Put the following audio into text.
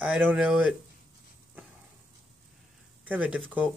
I don't know it. Kind of a difficult.